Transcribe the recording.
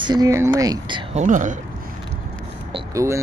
Sit here and wait. Hold on. Go in.